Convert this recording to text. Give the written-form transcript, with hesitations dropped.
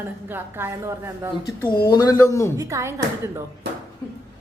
കായം എന്ന് പറഞ്ഞാൽ എന്താ? എനിക്ക് തോന്നണില്ല ഒന്നും. ഈ കായം കണ്ടിട്ടുണ്ടോ?